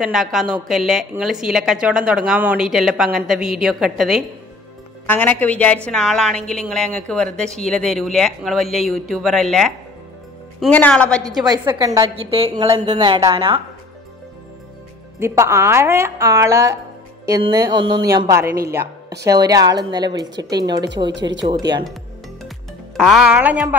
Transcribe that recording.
ഉണ്ടാക്കാൻ നോക്കല്ലേ, നിങ്ങൾ ശീലക്കച്ചവടം തുടങ്ങാൻ വേണ്ടിയിട്ടല്ലേ ഇപ്പം അങ്ങനത്തെ വീഡിയോ ഒക്കെ ഇട്ടത്. അങ്ങനെയൊക്കെ വിചാരിച്ച ആളാണെങ്കിൽ നിങ്ങളെ ഞങ്ങൾക്ക് വെറുതെ ശീല തരൂലേ, നിങ്ങൾ വലിയ യൂട്യൂബറല്ലേ, ഇങ്ങനെ ആളെ പറ്റിച്ച് പൈസ ഒക്കെ ഉണ്ടാക്കിയിട്ട് നിങ്ങളെന്ത് നേടാനാ? ഇതിപ്പോൾ ആരെ ആളെ എന്ന് ഒന്നും ഞാൻ പറയണില്ല. പക്ഷെ ഒരാൾ ഇന്നലെ വിളിച്ചിട്ട് എന്നോട് ചോദിച്ചൊരു ചോദ്യമാണ്. ആ ആളെ ഞാൻ